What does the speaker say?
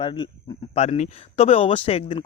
পারিনি, তবে অবশ্যই একদিন।